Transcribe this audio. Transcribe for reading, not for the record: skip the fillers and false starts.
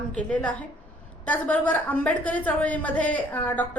केलेलं आहे. त्याचबरोबर आंबेडकरी चळवळीमध्ये डॉक्टर.